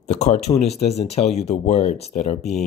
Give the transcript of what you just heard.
The cartoonist doesn't tell you the words that are being